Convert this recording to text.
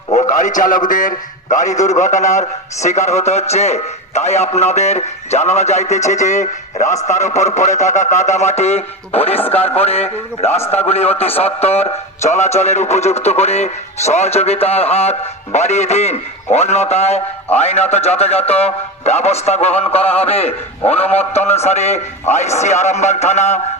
ও গাড়ি চালকদের গাড়ি দুর্ঘটনার শিকার হতে হচ্ছে। তাই আপনাদের জানানো যাইতেছে যে রাস্তার উপর পড়ে থাকা কাদামাটি পরিষ্কার করে রাস্তাগুলি অতি সত্বর চলাচলের উপযুক্ত করে সহযোগিতার হাত বাড়িয়ে দিন, অন্যথায় আইনত যথাযথ ব্যবস্থা গ্রহণ করা হবে। অনুমতি অনুসারে আইসি আরামবাগ থানা।